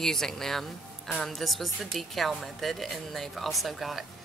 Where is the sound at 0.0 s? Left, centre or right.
Centre.